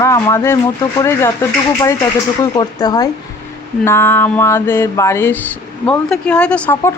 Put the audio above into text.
আমাদের মতো করে যতটুকু পারি ততটুকুই করতে হয়। না আমাদের বাড়ির বলতে কি হয়তো সাপোর্ট।